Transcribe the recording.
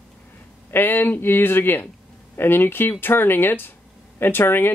And you use it again. And then you keep turning it and turning it.